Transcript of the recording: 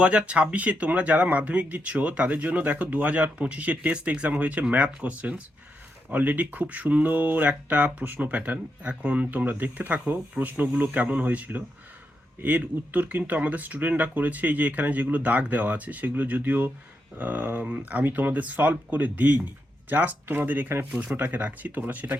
2026-এ তোমরা যারা মাধ্যমিক দিচ্ছ তাদের জন্য দেখো 2025-এ টেস্ট এক্সাম হয়েছে math questions. Already খুব সুন্দর একটা প্রশ্ন প্যাটার্ন। এখন তোমরা দেখতে থাকো প্রশ্নগুলো কেমন হয়েছিল। এর উত্তর কিন্তু আমাদের স্টুডেন্টরা করেছে। এই যে এখানে যেগুলো দাগ দেওয়া আছে সেগুলো যদিও আমি তোমাদের সলভ করে দিইনি, জাস্ট তোমাদের এখানে প্রশ্নটাকে রাখছি, তোমরা সেটা।